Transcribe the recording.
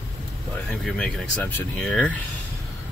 But I think we can make an exception here.